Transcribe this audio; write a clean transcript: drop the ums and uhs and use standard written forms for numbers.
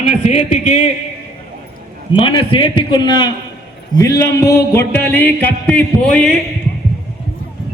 మన చేతికున్న విల్లంబు, గొడ్డలి, కత్తి పోయి.